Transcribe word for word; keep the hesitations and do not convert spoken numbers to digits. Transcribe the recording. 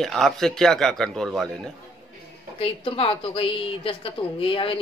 आपसे क्या क्या कंट्रोल वाले ने? कहीं तुम तो कहीं दस्तखत होंगे या।